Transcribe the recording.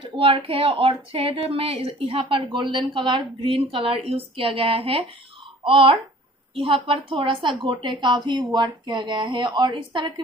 Work है और thread में यहाँ पर golden colour, green colour use किया गया है और यहाँ पर थोड़ा सा गोटे का भी वर्क किया गया है। और इस तरह की।